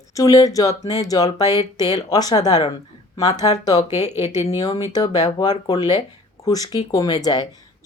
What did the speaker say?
চুলের যত্নে জলপাইয়ের তেল অসাধারণ। মাথার ত্বকে এটি নিয়মিত ব্যবহার করলে খুশকি কমে যায়।